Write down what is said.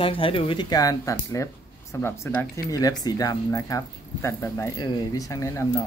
ช่างให้ดูวิธีการตัดเล็บสำหรับสุนัขที่มีเล็บสีดำนะครับ ตัดแบบไหนเอ่ยพี่ช่างแนะนำหน่อย